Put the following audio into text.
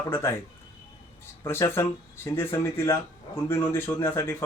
सापडत आहेत. प्रशासन शिंदे समितीला कुणबी नोंदी शोधण्यासाठी.